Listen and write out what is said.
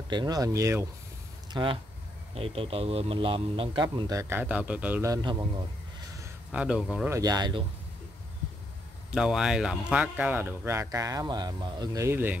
Triển rất là nhiều ha. Thì từ từ mình làm nâng cấp, mình cải tạo từ từ lên thôi mọi người. Đường còn rất là dài luôn. Đâu ai làm phát cái là được ra cá mà ưng ý liền.